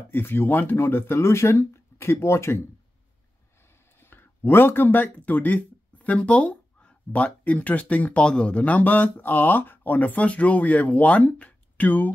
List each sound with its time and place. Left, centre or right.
0.1 s speech: left
4.0 s speech: left